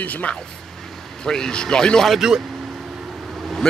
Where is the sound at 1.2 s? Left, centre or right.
Centre.